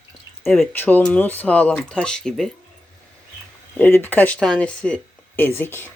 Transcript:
Evet, çoğunluğu sağlam taş gibi. Öyle birkaç tanesi ezik.